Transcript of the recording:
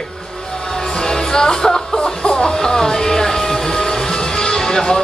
Oh, yeah.